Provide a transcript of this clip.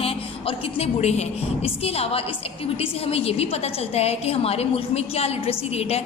हैं और कितने बूढ़े हैं। इसके अलावा इस एक्टिविटी से हमें ये भी पता चलता है कि हमारे मुल्क में क्या लिटरेसी रेट है।